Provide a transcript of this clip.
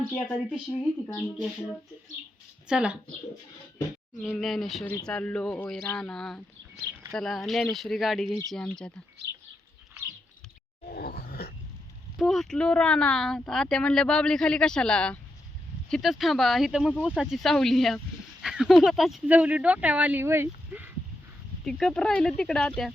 आणखी एखादी पिशवी घेते का आणखी एखादी? चला, मी ज्ञानेश्वरी चाललो रानात. चला, ज्ञानेश्वरी गाडी घ्यायची आमच्या आता. पोहोचलो रानात. आत्या म्हणल्या, बाबळी खाली कशाला, हिथंच थांबा, हिथं मग ऊसाची सावली आहे. ऊसाची सावली डोक्यावाली वय. ती कप राहिलं तिकडं आत्या.